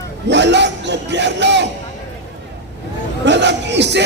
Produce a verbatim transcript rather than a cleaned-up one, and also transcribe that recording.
Walang gobyerno na nag-isip.